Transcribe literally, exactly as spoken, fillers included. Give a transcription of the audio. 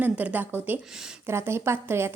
नंतर दाखवते. तर आता हे पातळ आहे. आता.